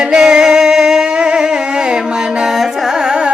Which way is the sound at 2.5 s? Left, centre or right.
Centre.